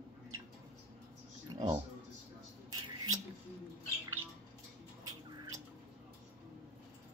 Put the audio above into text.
Oh.